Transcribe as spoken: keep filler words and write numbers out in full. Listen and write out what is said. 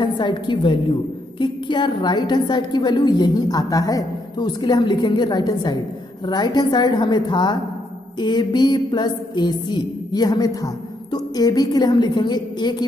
Hand side की value कि क्या right hand side की वैल्यू यही आता है, तो उसके लिए हम लिखेंगे right hand side. Right hand side हमें था A B plus A C, ये हमें था, तो ए बी के लिए हम लिखेंगे ए की।